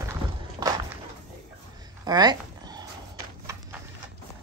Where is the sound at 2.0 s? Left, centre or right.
Centre.